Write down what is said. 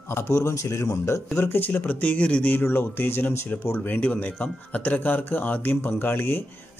അപൂർവം ചിലരുമുണ്ട്. ഇവർക്ക് ചില പ്രത്യേക രീതിയിലുള്ള ഉത്തേജനം ചിലപ്പോൾ വേണ്ടി വന്നേക്കാം. അത്തരക്കാർക്ക് ആദ്യം പങ്കാളിയെ